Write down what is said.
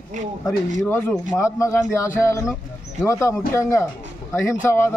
మరి ఈరోజు మహాత్మా గాంధీ ఆశయాలను యువత ముఖ్యంగా అహింసావాద.